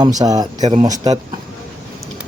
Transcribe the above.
Sa thermostat.